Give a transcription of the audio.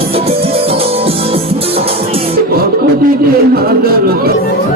পক্ষ থেকে হাজারো।